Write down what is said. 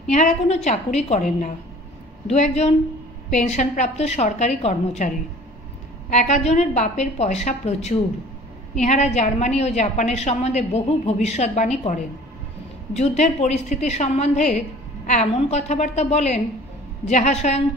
ইহারা কোনো চাকুরি করেন না, দু একজন পেনশনপ্রাপ্ত সরকারি কর্মচারী। এক একজনের বাপের পয়সা প্রচুর। ইহারা জার্মানি ও জাপানের সম্বন্ধে বহু ভবিষ্যৎবাণী করেন। যুদ্ধের পরিস্থিতি সম্বন্ধে এমন কথাবার্তা বলেন যাহা স্বয়ং